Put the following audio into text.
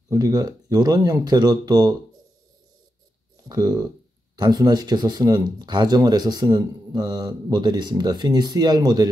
우리가 이런 형태로 또 그 단순화시켜서 쓰는, 가정을 해서 쓰는 모델이 있습니다. Finney CR 모델.